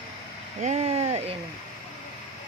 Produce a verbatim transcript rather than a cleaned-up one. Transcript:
Ya, ini.